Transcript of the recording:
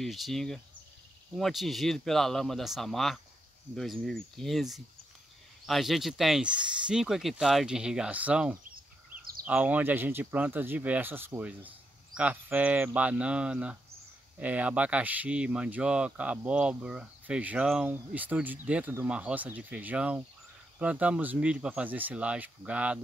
Iritinga, um atingido pela lama da Samarco em 2015. A gente tem 5 hectares de irrigação, aonde a gente planta diversas coisas: café, banana, abacaxi, mandioca, abóbora, feijão. Estou dentro de uma roça de feijão. Plantamos milho para fazer silagem para o gado.